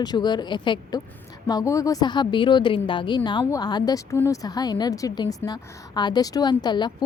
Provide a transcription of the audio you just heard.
Sugar effect ಮಗುವಿಗೂ ಸಹ ಬೀರೋದರಿಂದಾಗಿ ನಾವು ಆದಷ್ಟೂ ಸಹ ಎನರ್ಜಿ ಡ್ರಿಂಕ್ಸನ್ನ ಆದಷ್ಟು ಅಂತಲ್ಲ.